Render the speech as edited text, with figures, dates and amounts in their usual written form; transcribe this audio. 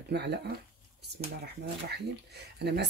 معلقة. بسم الله الرحمن الرحيم. أنا ما.